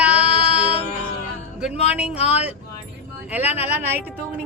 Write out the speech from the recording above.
Good morning all. எல்லாம் நல்லா night தூங்குனீங்க?